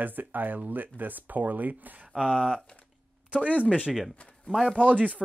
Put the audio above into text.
I lit this poorly. So it is Michigan. My apologies for